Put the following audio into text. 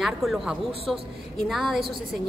Con los abusos y nada de eso se señala.